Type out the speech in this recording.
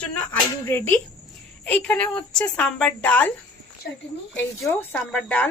জন্য আলু রেডি। এইখানে হচ্ছে সাম্বার ডাল, চাটনি, এই যে সাম্বার ডাল।